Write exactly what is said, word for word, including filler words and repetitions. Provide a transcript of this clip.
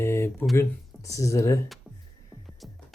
Bugün sizlere